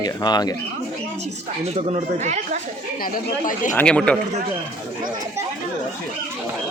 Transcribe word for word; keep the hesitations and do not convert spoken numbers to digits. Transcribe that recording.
ಹಂಗೆ, ಹಾಂ, ಹಂಗೆ. ಇನ್ನು ತಗೊಂಡು ನೋಡ್ತೈತೆ. ಹಂಗೆ ಮುಟ್ಟು.